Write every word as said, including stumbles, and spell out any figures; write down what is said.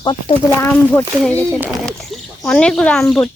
কতগুলো আম ভর্তি হয়ে গেছে ব্যাগে, অনেকগুলো আম ভর্তি।